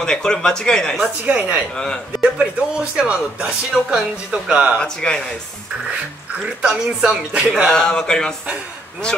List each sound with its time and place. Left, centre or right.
0.0 s speech: centre
1.2 s speech: centre
4.7 s speech: centre
6.4 s speech: centre
7.6 s speech: centre